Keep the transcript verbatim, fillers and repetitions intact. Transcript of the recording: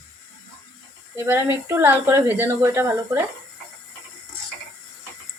এবার আমি একটু লাল করে ভেজে নেবো এটা ভালো করে।